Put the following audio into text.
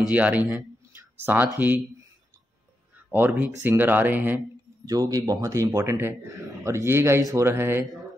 जी आ रही हैं, साथ ही और भी सिंगर आ रहे हैं जो कि बहुत ही इम्पोर्टेंट है। और ये गाइस हो रहा है।